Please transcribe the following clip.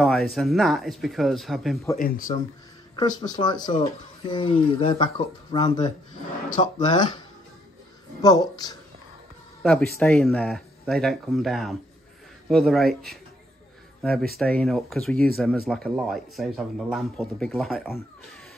Guys, and that is because I've been putting some Christmas lights up. Yay, they're back up round the top there, but they'll be staying there. They don't come down. Will the Rach? They'll be staying up because we use them as like a light, saves having the lamp or the big light on.